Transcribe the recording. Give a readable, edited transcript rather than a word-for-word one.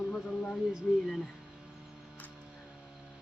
Olmaz Allah'ın izniyle.